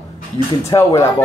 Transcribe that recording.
You can tell where that ball